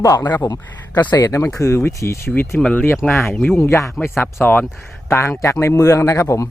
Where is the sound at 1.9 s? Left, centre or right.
Left.